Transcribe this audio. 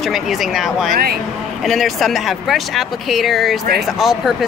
Instrument using that one. Right. And then there's some that have brush applicators. There's all-purpose.